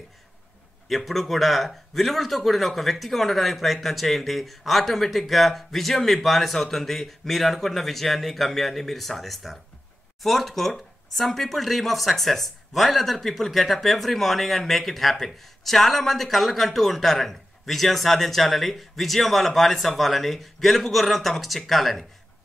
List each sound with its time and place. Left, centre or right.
0.8 s speech: centre